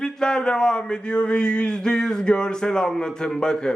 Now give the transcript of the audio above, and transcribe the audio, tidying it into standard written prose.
Bitler devam ediyor ve %100 görsel anlatım bakın.